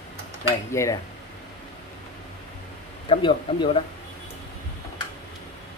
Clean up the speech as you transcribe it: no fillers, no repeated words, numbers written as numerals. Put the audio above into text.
Đây dây nè, cắm vô đó.